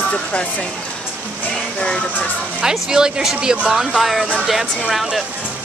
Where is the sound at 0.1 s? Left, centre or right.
Left.